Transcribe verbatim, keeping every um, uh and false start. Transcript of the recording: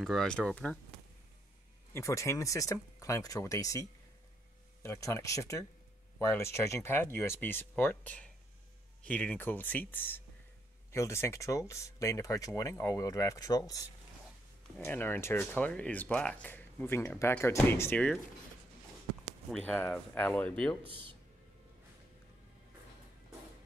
Garage door opener, infotainment system, climate control with A C, electronic shifter, wireless charging pad, U S B support, heated and cooled seats, hill descent controls, lane departure warning, all-wheel drive controls. And our interior color is black. Moving back out to the exterior, we have alloy wheels.